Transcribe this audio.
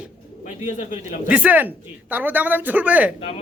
ভাই 2000 করে দিলাম। দিছেন? তারপর দাম দাম চলবে।